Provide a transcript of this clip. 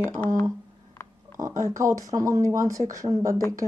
code from only one section, but they